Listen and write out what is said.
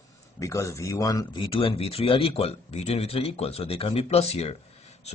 Because V1, V2 and V3 are equal. V2 and V3 are equal, so they can be plus here. So